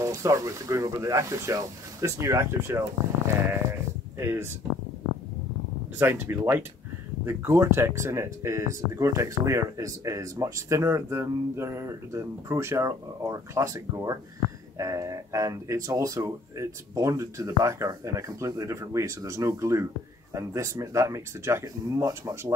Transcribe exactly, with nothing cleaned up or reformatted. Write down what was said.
I'll start with going over the ActiveShell. This new ActiveShell uh, is designed to be light. The Gore-Tex in it is, the Gore-Tex layer is, is much thinner than their, than ProShell or Classic Gore, uh, and it's also it's bonded to the backer in a completely different way, so there's no glue, and this that makes the jacket much, much lighter.